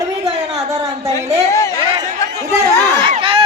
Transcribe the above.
ಜನ ಅದಾರ ಅಂತ ಹೇಳಿ. ಇದಾರಾ?